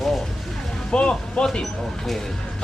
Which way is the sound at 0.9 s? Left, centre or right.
Left.